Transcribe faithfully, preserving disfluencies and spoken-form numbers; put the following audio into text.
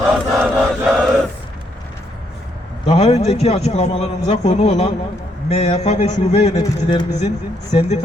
Kazanacağız. Daha önceki açıklamalarımıza konu olan M Y K ve şube yöneticilerimizin sendika